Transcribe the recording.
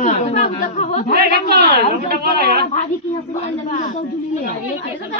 बाबू देखा हो। भाभी के यहाँ से ले ले दो जुली ले।